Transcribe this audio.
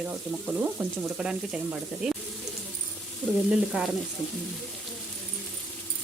కాబట్టి ముక్కలు కొంచెం ఉడకడానికి టైం పడుతుంది. ఇప్పుడు వెల్లుల్లి కారం వేసుకుంటున్నాను.